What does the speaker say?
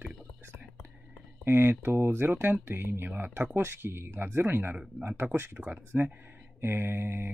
ということですね。0点という意味は、多項式が0になる、多項式とかですね、